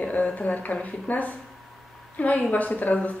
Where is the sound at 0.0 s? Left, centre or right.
Left.